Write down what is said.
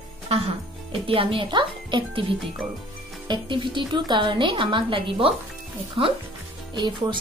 আহা, এতিয়া আমি এটা এক্টিভিটি কৰোঁ। এক্টিভিটিটোৰ কাৰণে আমাক লাগিব এখন A4।